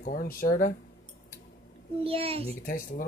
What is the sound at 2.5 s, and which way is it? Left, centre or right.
Speech, left.